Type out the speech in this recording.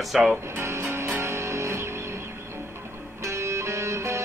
So.